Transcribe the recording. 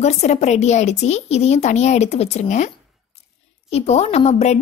Sugar syrup ready ஆயிடுச்சு. இதையும் தனியாக எடுத்து வச்சுருங்க. இப்போது நம்ம பிரெட்